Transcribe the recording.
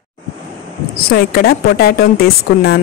So ఇక్కడ పొటాటోని తీసుకున్నాను.